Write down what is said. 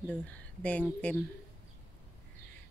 ดูแดงเต็ม